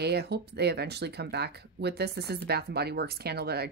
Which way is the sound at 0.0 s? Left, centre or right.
Right.